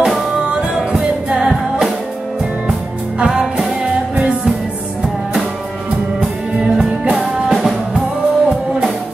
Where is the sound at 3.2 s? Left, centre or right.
Centre.